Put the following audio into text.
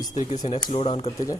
इस तरीके से next load on करते जाएँ।